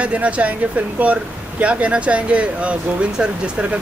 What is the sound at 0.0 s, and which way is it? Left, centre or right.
Speech, right.